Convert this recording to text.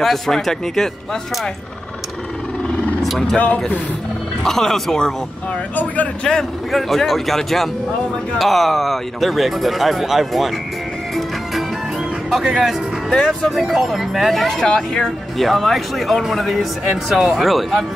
Have to swing technique it? Last try. Swing technique it. Oh, that was horrible. All right. Oh, we got a gem. We got a gem. Oh, you got a gem. Oh my god. You know, they're rigged, but I've won. Okay, guys, they have something called a magic shot here. Yeah. I actually own one of these, and so Really?